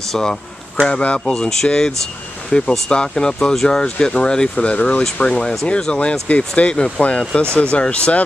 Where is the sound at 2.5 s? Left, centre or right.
Left.